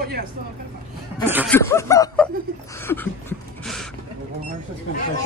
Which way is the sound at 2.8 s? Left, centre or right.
Centre.